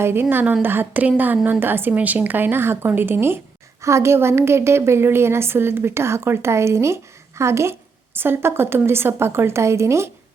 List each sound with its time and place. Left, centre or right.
0.0 s a woman's voice: right
1.9 s a woman's voice: right
3.8 s a woman's voice: right